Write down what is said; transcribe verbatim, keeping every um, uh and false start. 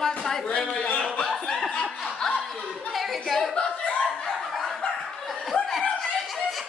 Grandma, you don't watch the D V D. There we go.